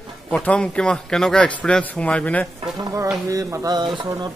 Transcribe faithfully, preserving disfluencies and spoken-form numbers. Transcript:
প্ৰথম কিমান কেনেকুৱা এক্সপিৰিয়েঞ্চ সোমাই পিনে? প্ৰথমবাৰ আহি মাতা চৰণত।